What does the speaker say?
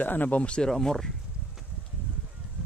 أنا بصير أمر.